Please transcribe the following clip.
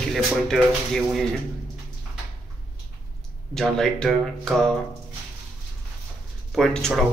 के लिए पॉइंट दिए हुए हैं, जहाँ लाइट का पॉइंट छोड़ा।